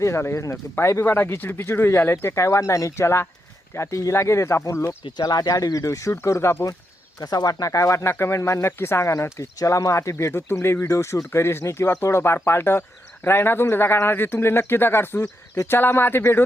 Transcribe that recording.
ते झालं हेच ना, ते पाय बी बाटा गिचडी पिचडी झाले, ते काय वांदा नाही. चला, ते आता हिला गेलेत आपण लोक. ते चला, आता आडी व्हिडिओ शूट करूत आपण. कसा वाटणार, काय वाटणार, कमेंट मध्ये नक्की सांगा ना. ते चला मग, आता भेटू तुमले व्हिडिओ शूट करीस नाही किंवा थोडंफार पाल्ट राहणार तुमले दकाडणार, ते तुमले नक्की दकाडसू. ते चला मग, आता भेटू.